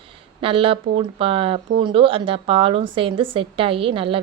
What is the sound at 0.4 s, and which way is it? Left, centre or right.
A woman's voice, right.